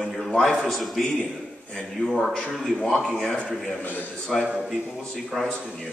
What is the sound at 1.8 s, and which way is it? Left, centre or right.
Speech, centre.